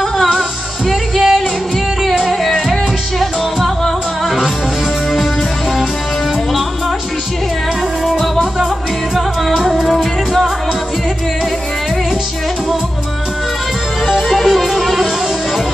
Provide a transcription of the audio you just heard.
Yeri gelin yeri şen ola. Oğlan da şişe, baba da bira, yeri damat yeri şen ola.